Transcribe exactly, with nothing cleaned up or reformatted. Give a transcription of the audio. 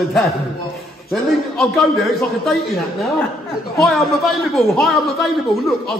Dan. Then I'll go there, it's like a dating app now. Hi, I'm available. Hi, I'm available. Look, I've